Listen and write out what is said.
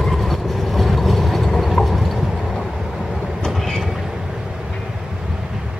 (no speech)